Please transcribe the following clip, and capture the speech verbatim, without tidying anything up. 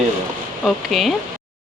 Okay.